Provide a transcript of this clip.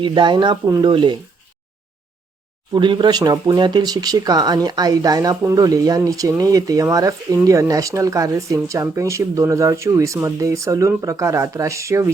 Diana पुंडोले. पुढील प्रश्न, पुण्यातील शिक्षिका आणि आई डायना पुंडोले यांनी चेन्नई येथे MRF Indian National Car Racing Championship 2024मध्ये saloon प्रकारात राष्ट्रीय.